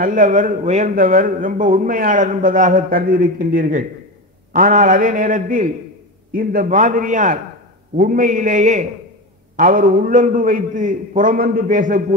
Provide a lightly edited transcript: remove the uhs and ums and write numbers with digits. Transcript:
நல்லவர், உயர்ந்தவர், ரொம்ப உண்மையாளர் என்பதாக கருதி இருக்கின்றீர்கள். ஆனால் அதே நேரத்தில் இந்த பாதிரியார் உண்மையிலேயே அவர் உள்ளொன்று வைத்து புறமொன்று பேசக்கூடிய